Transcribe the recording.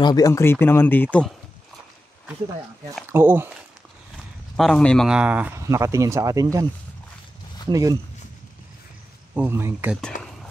Grabe, ang creepy naman dito. Dito tayo akyat. Oo. Parang may mga nakatingin sa atin dyan. Ano yun? Oh my God.